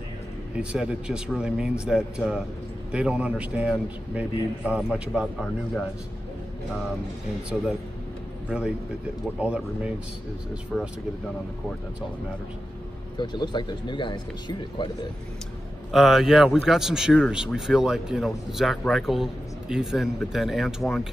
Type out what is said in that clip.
He said it just really means that they don't understand maybe much about our new guys. And so that really, all that remains is for us to get it done on the court. That's all that matters. Coach, it looks like those new guys can shoot it quite a bit. Yeah, we've got some shooters. We feel like, you know, Zach Reichel, Ethan, but then Antoine.